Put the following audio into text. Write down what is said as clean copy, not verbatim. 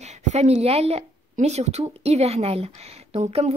Familial, mais surtout hivernal. Donc comme vous